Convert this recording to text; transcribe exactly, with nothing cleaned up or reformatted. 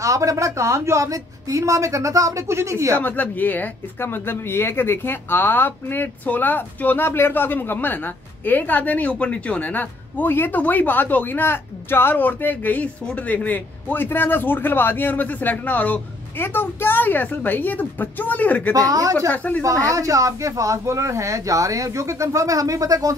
आपने अपना काम जो आपने तीन माह में करना था, आपने कुछ नहीं किया। इसका मतलब ये है इसका मतलब ये है कि देखें, आपने सोलह चौदह प्लेयर तो आपके मुकम्मल है ना, एक आधे नहीं ऊपर नीचे होना है ना। वो ये तो वही बात होगी ना, चार औरतें गई सूट देखने, वो इतने ज्यादा सूट खिलवा दिए, उनमें से सिलेक्ट ना हो। ये तो क्या है असल भाई, ये तो बच्चों वाली हरकत है। पांच पांच आपके फास्ट बॉलर हैं, जा रहे हैं, जो कि कंफर्म है, हमें पता है कौन।